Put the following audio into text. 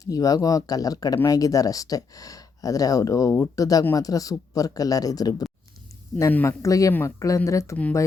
ಇವಾಗ ಕಲರ್ ಕಡಿಮೆ ಆಗಿದ್ದಾರೆ ಅಷ್ಟೇ, ಆದರೆ ಅವರು ಹುಟ್ಟಿದಾಗ ಮಾತ್ರ ಸೂಪರ್ ಕಲರ್ ಇದ್ರು ಇಬ್ಬರು. ನನ್ನ ಮಕ್ಕಳಿಗೆ ಮಕ್ಕಳಂದರೆ ತುಂಬ.